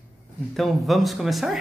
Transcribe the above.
Então vamos começar?